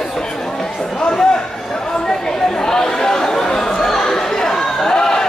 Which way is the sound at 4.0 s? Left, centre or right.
Centre.